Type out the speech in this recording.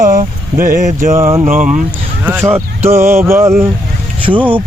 হবে জনম। সত্য বল।